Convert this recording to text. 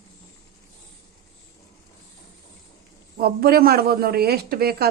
ಒಬ್ಬರೇ ಮಾಡ್ಬೋದು ನೋಡ್ರಿ, ಎಷ್ಟು ಬೇಕಾದ.